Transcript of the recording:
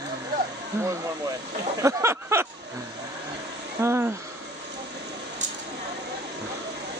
More than one way.